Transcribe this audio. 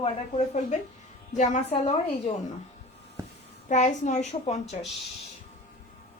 Order করে ফেলবেন। জামা, সালোয়ার, এই যে ওড়না। প্রাইস 950।